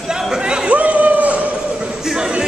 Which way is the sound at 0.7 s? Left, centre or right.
Right.